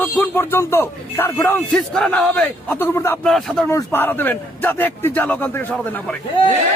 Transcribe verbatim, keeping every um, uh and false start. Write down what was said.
যতক্ষণ পর্যন্ত তার গোডাউন সিজ করা না হবে, অতক্ষণ পর্যন্ত আপনারা সাধারণ মানুষ পাহারা দেবেন, যাতে একটি জাল ওখান থেকে সরাতে না পারে।